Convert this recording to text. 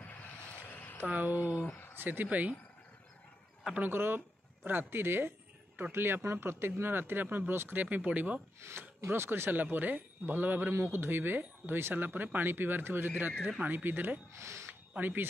ତ ଆଉ ସେଥିପାଇଁ ଆପଣଙ୍କର ରାତିରେ ଟୋଟାଲି ଆପଣ ପ୍ରତ୍ୟେକ ଦିନ ରାତିରେ ଆପଣ ବ୍ରସ୍ କରିବା ପାଇଁ ପଡ଼ିବ। ବ୍ରସ୍ କରିସାରିଲା ପରେ ଭଲ ଭାବରେ ମୁହଁକୁ ଧୋଇବେ। ଧୋଇ ସାରିଲା ପରେ ପାଣି ପିଇବାର ଥିବ ଯଦି ରାତିରେ ପାଣି ପିଇଦେଲେ, ପାଣି ପିଇ।